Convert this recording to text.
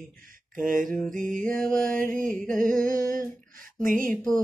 കരുതിയ വഴികൾ നീ.